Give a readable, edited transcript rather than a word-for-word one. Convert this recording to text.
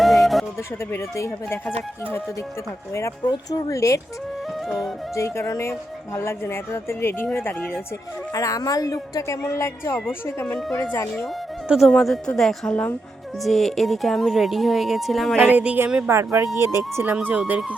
তো ওদের সাথে বেরোতেই হবে। দেখা যাক কি হয়তো, দেখতে থাকো। এরা প্রচুর লেট, তো যেই কারণে ভালো লাগছে না, এত তাড়াতাড়ি রেডি হয়ে দাঁড়িয়ে রয়েছে। আর আমার লুকটা কেমন লাগছে অবশ্যই কমেন্ট করে জানিও। তো তোমাদের তো দেখালাম যে এদিকে আমি রেডি হয়ে গেছিলাম, আর এদিকে আমি বারবার গিয়ে দেখছিলাম যে ওদের কি।